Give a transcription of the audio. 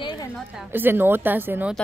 Se nota. Se nota, se nota.